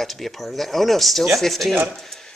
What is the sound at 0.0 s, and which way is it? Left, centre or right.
Speech, centre.